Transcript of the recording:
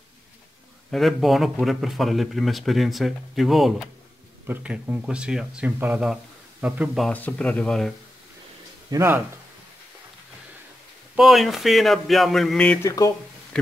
Ed è buono pure per fare le prime esperienze di volo, perché comunque sia si impara da più basso per arrivare in alto. Poi infine abbiamo il mitico, che